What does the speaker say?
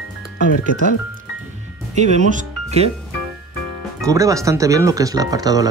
A ver qué tal. Y vemos que cubre bastante bien lo que es el apartado.